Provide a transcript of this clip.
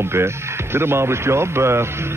Compere. Did a marvellous job.